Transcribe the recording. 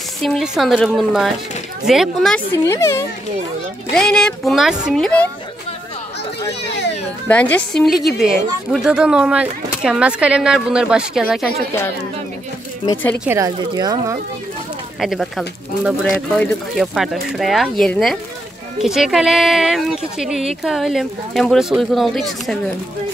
Simli sanırım bunlar. Zeynep, bunlar simli mi? Zeynep, bunlar simli mi? Bence simli gibi. Burada da normal tükenmez kalemler. Bunları başlık yazarken çok yardımcı oluyor. Metalik herhalde diyor ama. Hadi bakalım. Bunu da buraya koyduk. Yok pardon, şuraya yerine. Keçeli kalem, keçeli kalem. Hem burası uygun olduğu için seviyorum.